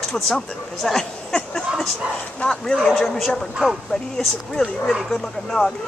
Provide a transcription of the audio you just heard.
With something, because that is not really a German Shepherd coat, but he is a really, really good-looking dog.